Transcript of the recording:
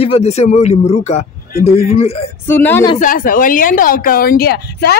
Hivyo the same way ulimruka ndio hivi. Si unaona sasa walienda wakaongea. Sasa.